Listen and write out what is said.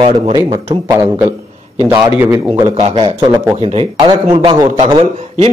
முறை மற்றும் பலன்கள் இந்த ஆடியோவில் உங்களுக்காக சொல்ல போகின்றேன். அதற்கு முன்பாக ஒரு தகவல்.